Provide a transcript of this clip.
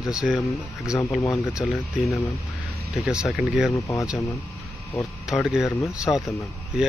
जैसे हम एग्जांपल मान के चलें 3 mm, ठीक है, सेकंड गियर में 5 mm और थर्ड गियर में 7 mm। ये।